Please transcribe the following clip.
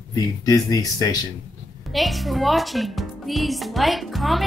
The Disney Station. Thanks for watching. Please like, comment,